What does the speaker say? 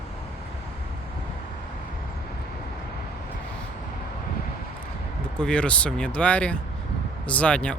Бокові розсувні двері, задня.